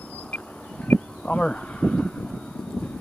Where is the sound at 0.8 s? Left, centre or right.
Left.